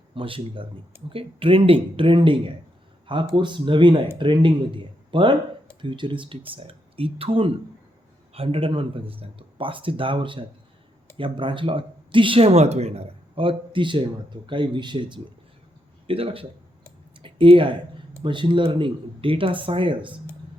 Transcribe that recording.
Machine learning, okay. Trending आहे हा course, नवीन आहे, ट्रेंडिंगमध्ये आहे, पण फ्युचरिस्टिक्स आहे. इथून 101% सांगतो, 5 ते 10 वर्षात या ब्रांचला अतिशय महत्त्व येणार आहे, अतिशय महत्त्व, काही विषयच नाही. येतं लक्षात? AI, machine learning, data science.